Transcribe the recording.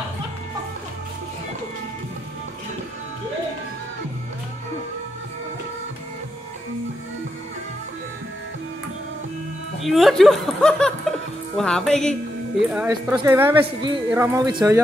Waduh. Wah, apik iki. Wis terus kae wae wis iki Rama Wijaya.